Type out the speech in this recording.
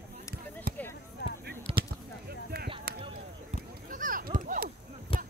Finish game.